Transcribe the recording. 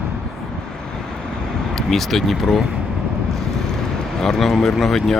Місто Дніпро. Гарного мирного дня.